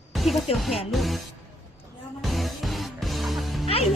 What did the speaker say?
พี่ก็เสียวแขนลูก